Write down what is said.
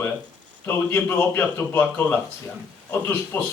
To nie był obiad, to była kolacja. Otóż po